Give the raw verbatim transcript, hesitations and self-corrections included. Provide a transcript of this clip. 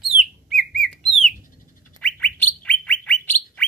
(no speech)